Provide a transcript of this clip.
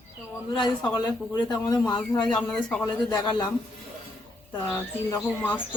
তো বন্ধুরা, আজ সকালে পুকুরে তো আমাদের মাছ ধরা আছে, আপনাদের সকালে তো দেখালাম। তা তিন রকম মাছ তো।